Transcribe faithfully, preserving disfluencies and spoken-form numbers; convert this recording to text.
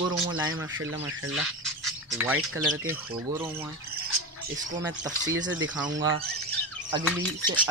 रोमो लाए माशाल्लाह माशाल्लाह, वाइट कलर के होगो रोमो है। इसको मैं तफसील से दिखाऊंगा अगली से।